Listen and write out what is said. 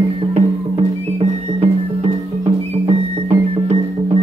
(no speech)